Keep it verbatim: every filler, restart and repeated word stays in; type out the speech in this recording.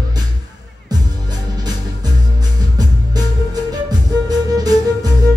(no speech)